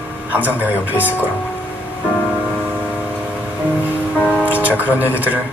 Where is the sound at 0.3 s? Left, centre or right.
Right.